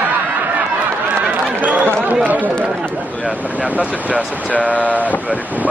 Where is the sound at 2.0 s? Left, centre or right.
Right.